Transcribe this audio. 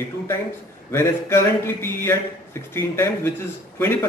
22 times, whereas currently PE at 16 times, which is 20%